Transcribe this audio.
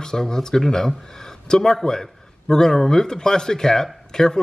So that's good to know. So microwave. We're going to remove the plastic cap, carefully.